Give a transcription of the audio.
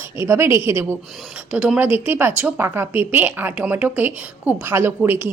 এভাবে রেখে দেবো। তো তোমরা দেখতেই পাচ্ছ পাকা পেঁপে আর টমেটোকে খুব ভালো করে।